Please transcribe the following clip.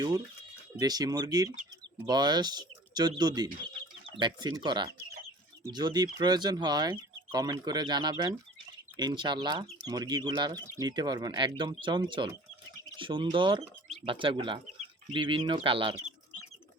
Pure দেশি মুরগির বয়স 14 দিন, ভ্যাকসিন করা। যদি প্রয়োজন হয় কমেন্ট করে জানাবেন, ইনশাল্লাহ মুরগিগুলার নিতে পারবেন। একদম চঞ্চল সুন্দর বাচ্চাগুলা, বিভিন্ন কালার।